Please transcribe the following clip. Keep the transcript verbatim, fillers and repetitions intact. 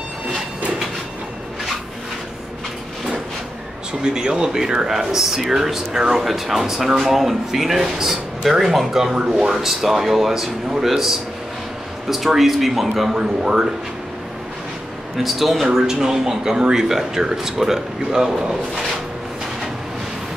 This will be the elevator at Sears Arrowhead Town Center Mall in Phoenix. Very Montgomery Ward style, as you notice. The store used to be Montgomery Ward. And it's still in the original Montgomery Vector. Let's go to U L L.